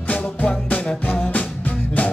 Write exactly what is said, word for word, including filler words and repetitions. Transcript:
Quando è Natale. La